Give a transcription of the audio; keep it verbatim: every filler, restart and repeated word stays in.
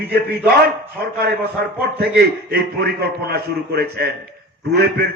BJP দল সরকারে বসার পর থেকে এই পরিকল্পনা শুরু করেছেন। টুয়েপের।